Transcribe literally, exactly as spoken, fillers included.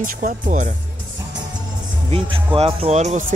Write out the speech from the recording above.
vinte e quatro horas. vinte e quatro horas você.